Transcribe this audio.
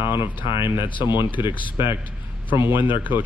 Amount of time that someone could expect from when their coach